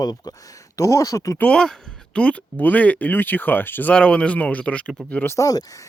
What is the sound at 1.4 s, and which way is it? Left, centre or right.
Speech, centre.